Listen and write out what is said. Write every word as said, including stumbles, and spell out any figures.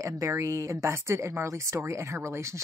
Am very invested in Marley's story and her relationship.